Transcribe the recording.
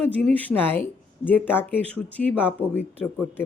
জিনিস নাই যে তাকে শুচি বা পবিত্র করতে।